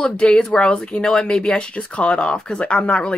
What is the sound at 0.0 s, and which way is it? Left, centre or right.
A woman's voice, left.